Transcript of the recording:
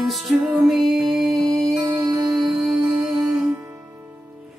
To me.